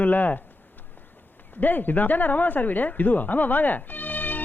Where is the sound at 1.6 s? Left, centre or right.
Left.